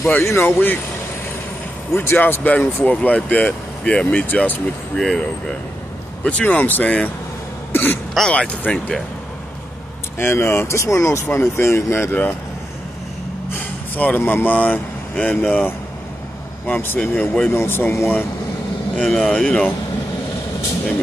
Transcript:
But, you know, we joust back and forth like that. Yeah, me jousting with the creator, okay. But you know what I'm saying? I like to think that. And just one of those funny things, man, that I thought in my mind. And while I'm sitting here waiting on someone, and, you know, they